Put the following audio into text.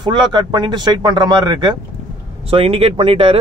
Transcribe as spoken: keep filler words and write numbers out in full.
ஃபுல்லாக கட் பண்ணிட்டு ஸ்ட்ரைட் பண்ணுற மாதிரி இருக்கு. ஸோ இண்டிகேட் பண்ணிட்டாரு.